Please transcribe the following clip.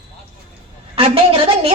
அப்படிங்கறத.